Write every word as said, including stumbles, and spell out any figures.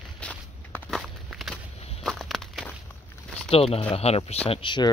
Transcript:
Still not a hundred percent sure.